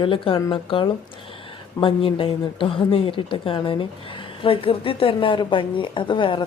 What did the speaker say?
കാണുന്നേക്കാളും ഭംഗിയുണ്ടായിരുന്നു കേട്ടോ നേരിട്ട് കാണാൻ. പ്രകൃതി തരുന്ന ഒരു ഭംഗി അത് വേറെ.